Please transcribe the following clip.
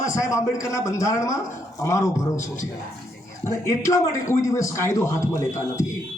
સાહેબ આંબેડકરના બંધારણમાં અમારો ભરોસો છે અને એટલા માટે કોઈ દિવસ કાયદો હાથમાં લેતા નથી.